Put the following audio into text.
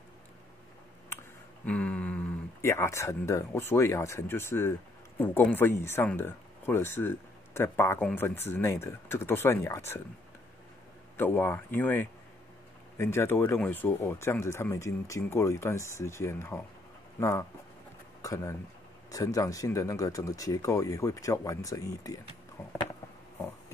亚成的。我所谓亚成就是5公分以上的，或者是在8公分之内的，这个都算亚成的蛙，因为人家都会认为说，哦，这样子他们已经经过了一段时间哈，那可能成长性的那个整个结构也会比较完整一点，哦。